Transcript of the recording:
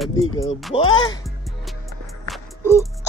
Nigga, boy. Ooh.